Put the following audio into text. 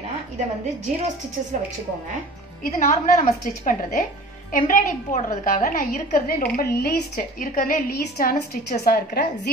இதை வந்து 0 ஸ்டிச்சஸில் வச்சுக்கோங்க. இது நார்மலாக நம்ம ஸ்டிச் பண்ணுறது. எம்ப்ராய்டரி போடுறதுக்காக நான் இருக்கிறதுலே ரொம்ப லீஸ்ட், இருக்கிறதுலே லீஸ்டான ஸ்டிச்சஸாக இருக்கிற